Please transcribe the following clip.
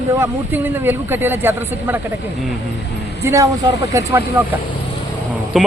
3 ತಿಂಗಳಿಂದ ಎಲ್ಗೂ ಕಟ್ಟಿಲ್ಲ, ಜಾತ್ರೆ ಸೆಟ್ ಮಾಡಕ್ ಕಟ್ಟಕ್ಕೆ. ಹ್ಮ್ ಹ್ಮ್ ಹ್ಮ್ ದಿನ 1,000 ರೂಪಾಯಿ ಖರ್ಚು ಮಾಡ್ತೀವಿ ನಾವು. ತುಂಬ.